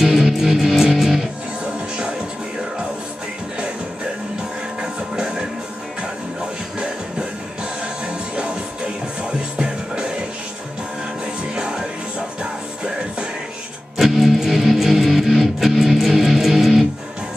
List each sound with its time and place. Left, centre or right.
0.0 s music: centre
1.6 s music: right
4.8 s music: centre
7.8 s music: right
11.5 s music: centre
13.9 s music: centre